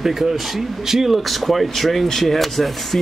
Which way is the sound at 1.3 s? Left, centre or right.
Centre.